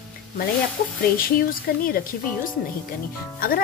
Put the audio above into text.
मलाई आपको फ्रेश ही यूज़ करनी, रखी हुई यूज़ नहीं करनी। अगर